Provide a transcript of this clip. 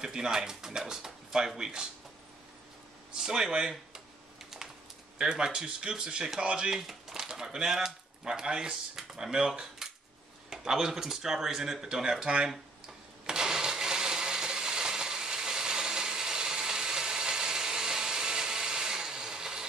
59, and that was 5 weeks. So anyway, there's my 2 scoops of Shakeology. Got my banana, my ice, my milk. I was gonna put some strawberries in it, but don't have time.